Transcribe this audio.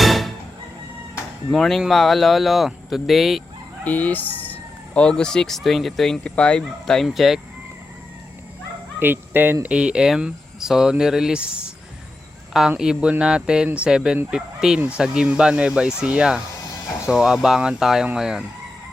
Good morning, mga kalolo. Today is August 6, 2025. Time check, 8:10 a.m. So nirelease ang ibon natin 7:15 sa Guimba, Nueva Ecija. So abangan tayo ngayon.